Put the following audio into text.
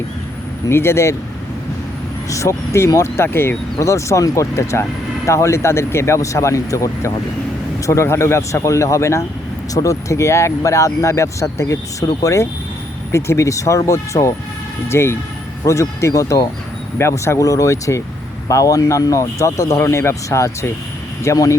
নিজেদের শক্তিমত্তাকে প্রদর্শন করতে চায়, তাহলে তাদেরকে ব্যবসা বাণিজ্য করতে হবে। ছোটোখাটো ব্যবসা করলে হবে না। ছোটোর থেকে একবারে আদনা ব্যবসার থেকে শুরু করে পৃথিবীর সর্বোচ্চ যেই প্রযুক্তিগত ব্যবসাগুলো রয়েছে বা অন্যান্য যত ধরনের ব্যবসা আছে, যেমন।